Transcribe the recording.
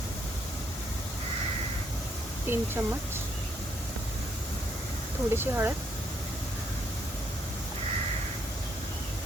3 चम्मच, थोडीशी हळद.